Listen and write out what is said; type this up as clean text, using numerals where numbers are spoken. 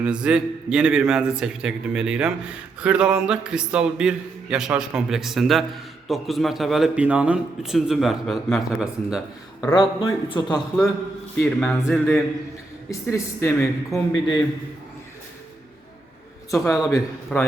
Yeni bir mənzil çəkib təqdim eləyirəm. Xırdalanda Kristal 1 yaşayış kompleksində 9 mərtəbəli binanın 3-cü mərtəbəsində Radnoy 3 otaqlı bir mənzildir. İstilik sistemi kombidir. Çox əla bir proyekt.